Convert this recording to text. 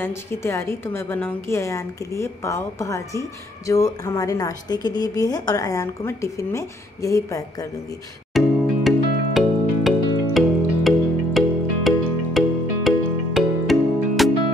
Lunch की तैयारी तो मैं बनाऊंगी अयान के लिए पाव भाजी, जो हमारे नाश्ते के लिए भी है, और अयान को मैं टिफ़िन में यही पैक कर दूंगी।